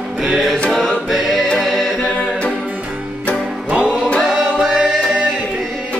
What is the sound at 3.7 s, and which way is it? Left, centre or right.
Music, right.